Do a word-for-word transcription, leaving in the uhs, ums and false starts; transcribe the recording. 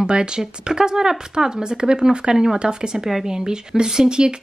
Budget. Por acaso não era apertado, mas acabei por não ficar em nenhum hotel, fiquei sempre em Airbnb. Mas eu sentia que